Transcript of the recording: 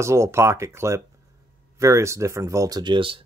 Has a little pocket clip, various different voltages.